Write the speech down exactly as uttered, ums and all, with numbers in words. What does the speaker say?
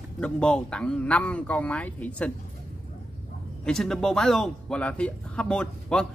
Dumbo tặng năm con máy thủy sinh, thủy sinh Dumbo máy luôn, hoặc là thi Hubmon. Vâng.